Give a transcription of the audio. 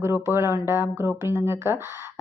ഗ്രൂപ്പുകളുണ്ട്. ആ ഗ്രൂപ്പിൽ നിങ്ങൾക്ക്.